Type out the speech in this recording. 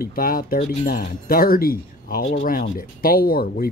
35, 39, 30 all around it. 4, we've